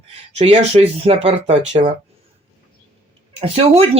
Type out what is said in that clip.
Що я щось напартачила. Сьогодні.